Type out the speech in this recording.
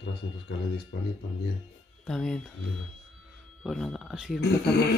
Atrás en los canales de España también. También. Pues nada, así empezamos.